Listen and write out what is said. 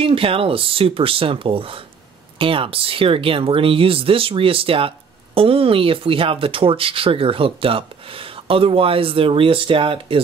Panel is super simple. Amps. Here again, we're going to use this rheostat only if we have the torch trigger hooked up. Otherwise, the rheostat is